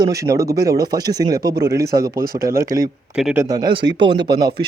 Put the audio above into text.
தனுஷனோட குபேராவோட first single எப்போ bro release ஆக போகுது சொல்லிட்டு எல்லாரும் கேள்வி கேட்டுட்டு இருந்தாங்க. ஸோ இப்போ வந்து பார்த்தா.